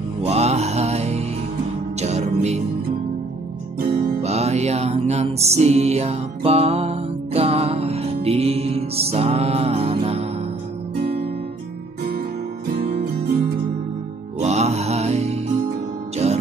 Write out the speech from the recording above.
Wahai cermin, bayangan siapakah di sana? Wahai